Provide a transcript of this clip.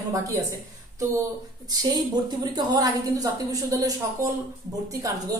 বাকি আছে। তো সেই ভর্তি পরীক্ষা হওয়ার আগে কিন্তু জাতীয় বিশ্ববিদ্যালয়ের সকল ভর্তি কার্যক্রম।